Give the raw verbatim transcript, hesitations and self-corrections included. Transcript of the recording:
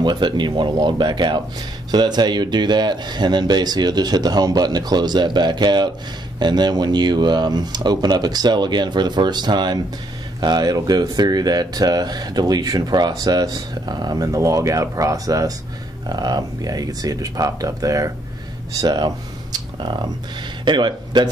With it and you want to log back out. So that's how you would do that, and then basically you'll just hit the home button to close that back out, and then when you um, open up Excel again for the first time, uh, it'll go through that uh, deletion process um, and the log out process. Um, yeah, you can see it just popped up there. So um, anyway, that's